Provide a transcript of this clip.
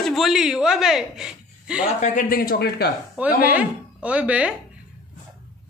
बोली ओए बे। बड़ा पैकेट देंगे चॉकलेट का। ओए बे, ओए बे।